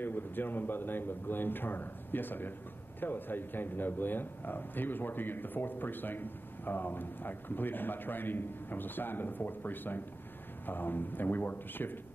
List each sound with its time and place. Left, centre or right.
0.0 s a man's voice: left